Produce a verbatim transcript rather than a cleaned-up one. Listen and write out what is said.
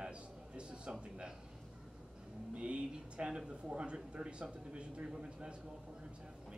This is something that maybe ten of the four hundred and thirty something Division three women's basketball programs have.